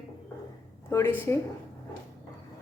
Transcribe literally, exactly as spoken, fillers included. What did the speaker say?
थोडीशी.